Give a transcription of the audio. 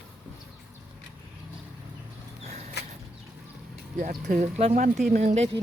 อยากถืกรางวัลที่ 1 ได้พี่